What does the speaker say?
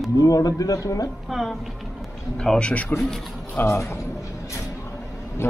New order দিলে তুমি না? খাওয়া শেষ করি। আর।